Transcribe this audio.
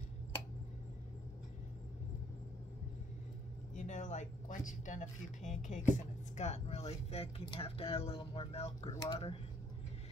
You know, like once you've done a few pancakes and it's gotten really thick, you have to add a little more milk or water.